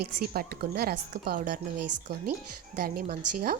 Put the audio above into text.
mixie పట్టుకున్న rusk పౌడర్ను వేసుకొని దాన్ని మంచిగా